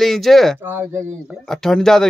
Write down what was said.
च। हाँ, जगीं च। ठंड ज्यादा।